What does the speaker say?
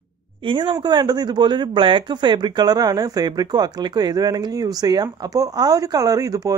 ഇനി നമുക്ക് വേണ്ടത് ഇതുപോലൊരു ബ്ലാക്ക് ഫാബ്രിക് കളറാണ്. ഫാബ്രിക്കോ അക്രലിക്കോ ഏത് വേണമെങ്കിലും യൂസ് ചെയ്യാം. അപ്പോൾ ആ ഒരു കളർ ഇതുപോലെ